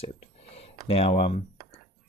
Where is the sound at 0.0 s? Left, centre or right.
Left.